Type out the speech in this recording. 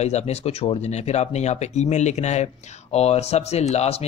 आपने इसको छोड़ देना है। फिर आपने यहाँ पे ईमेल लिखना है और सबसे लास्ट में।